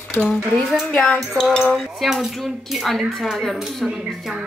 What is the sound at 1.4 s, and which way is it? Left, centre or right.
Speech, centre.